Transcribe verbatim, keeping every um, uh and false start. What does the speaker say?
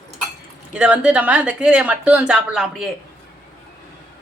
இதை வந்து நம்ம இந்த கீரையை மட்டும் சாப்பிட்லாம் அப்படியே.